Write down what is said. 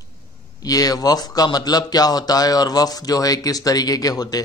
ये वक्फ का मतलब क्या होता है और वक्फ जो है किस तरीके के होते हैं।